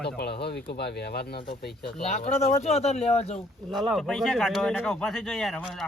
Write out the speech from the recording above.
તો પડે હો વિકુભા, વ્યવહારના તો પૈસા તો લાકડા તો વચ્ચે અત્યારે લેવા જવું. લાલા. તો પૈસા કાઢો, નકર ઊભા થઈ જાઓ યાર હવે.